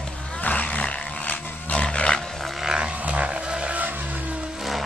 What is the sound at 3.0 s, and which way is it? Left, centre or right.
Music, right.